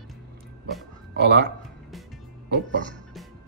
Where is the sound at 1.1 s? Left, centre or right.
Right.